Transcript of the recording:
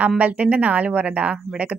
അമ്പലത്തിന്റെ നാല് പുറതാ ഇവിടെയൊക്കെ.